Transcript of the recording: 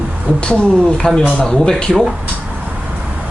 Off 타면 한 500km?